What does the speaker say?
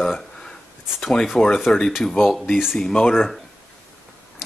It's 24 to 32 volt DC motor.